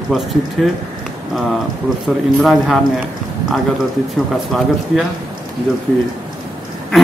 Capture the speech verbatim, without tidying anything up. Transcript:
उपस्थित थे। प्रोफेसर इंदिरा झा ने आगत अतिथियों का स्वागत किया, जबकि।